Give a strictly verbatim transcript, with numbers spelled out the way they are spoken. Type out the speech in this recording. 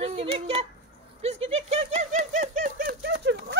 Biz gidelim gel. Biz gidelim gel gel gel gel gel gel gel.